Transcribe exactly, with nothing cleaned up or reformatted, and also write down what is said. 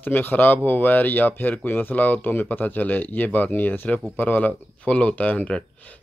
में ख़राब हो वायर या फिर कोई मसला हो तो हमें पता चले, ये बात नहीं है। सिर्फ ऊपर वाला फुल होता है हंड्रेड।